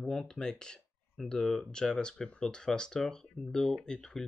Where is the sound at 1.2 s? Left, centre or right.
Centre.